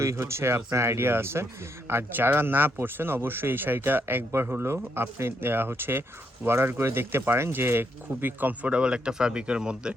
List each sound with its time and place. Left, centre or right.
0.0 s speech: right
8.7 s speech: centre